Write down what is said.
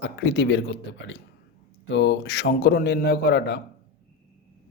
আকৃতি বের করতে পারি। তো সংকরণ নির্ণয় করাটা।